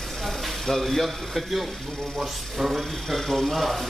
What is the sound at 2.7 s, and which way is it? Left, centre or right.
Speech, centre.